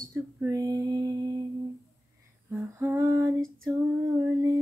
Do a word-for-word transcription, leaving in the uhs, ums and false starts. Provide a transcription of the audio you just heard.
To bring. My heart is torn.